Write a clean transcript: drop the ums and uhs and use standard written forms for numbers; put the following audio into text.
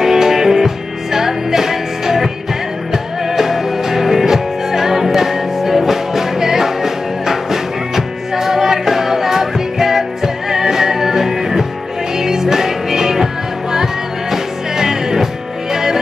Some dance to remember, some dance to forget. So I called up the captain, please bring me my wine. And he said, we have